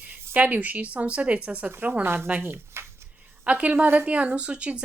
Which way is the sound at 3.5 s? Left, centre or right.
Right.